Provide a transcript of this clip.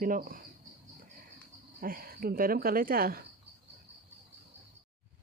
พี่น้อง ไปลุ้นไปนำกันเลยจ้า